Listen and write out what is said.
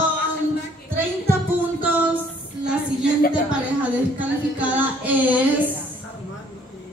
Con 30 puntos, la siguiente pareja descalificada es...